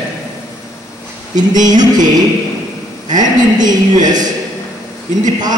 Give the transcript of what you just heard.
In the UK and in the US, in the past.